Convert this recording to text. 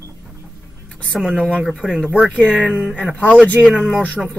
Someone no longer putting the work in, an apology, and emotional